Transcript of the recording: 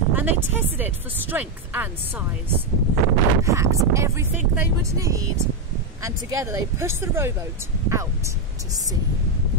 And they tested it for strength and size. They packed everything they would need, and together they pushed the rowboat out to sea.